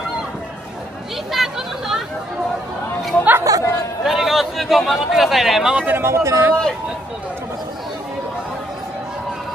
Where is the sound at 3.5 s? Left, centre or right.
Right.